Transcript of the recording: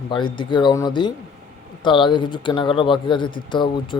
বাড়ির দিকে রওনা দিই। তার আগে কিছু কেনাকাটা বাকি আছে তীর্থবাবুর জন্য।